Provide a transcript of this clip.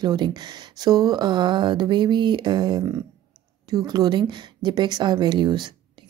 Clothing. So the way we do clothing depicts our values.